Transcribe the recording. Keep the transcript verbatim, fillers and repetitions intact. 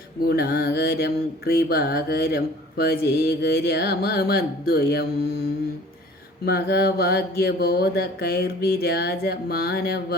ഗുണാകരം കൃപാകരം ഭജേക രാമമദ്വയം. മഹാവാക്യബോധ കൈർവിരാജ മാനവ.